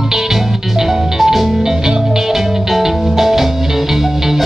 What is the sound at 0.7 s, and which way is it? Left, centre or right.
Music, centre.